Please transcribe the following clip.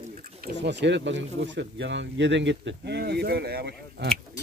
Osman seyret bakayım, boş ver. Yanan yeden gitti. İyi, iyi böyle ya. Ha.